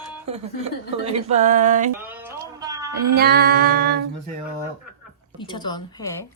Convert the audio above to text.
바이바이. 안녕. 주무세요. 2차전 회.